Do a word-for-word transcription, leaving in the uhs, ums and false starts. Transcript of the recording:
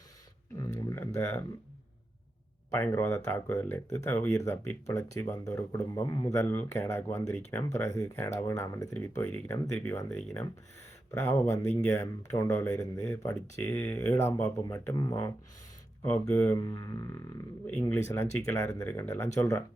அந்த பயங்கரவாத தாக்குதலில் இருந்து த உயிர் தப்பி பிழைச்சி வந்த ஒரு குடும்பம். முதல் கனடாவுக்கு வந்திருக்கிறோம். பிறகு கனடாவுக்கு நாம் வந்து திருப்பி போயிருக்கிறோம், திருப்பி வந்திருக்கிறோம். அப்புறம் அவன் வந்து இங்கே டொரண்டோவில் இருந்து படித்து ஏழாம் வகுப்பு மட்டும் அவக்கு இங்கிலீஷ் எல்லாம் சிக்கலாக இருந்திருக்குன்றெல்லாம் சொல்கிறான்.